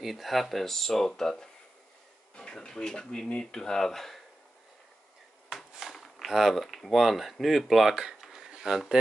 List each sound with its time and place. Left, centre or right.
0.0 s speech: centre
3.3 s speech: left
3.6 s speech: centre
5.5 s speech: centre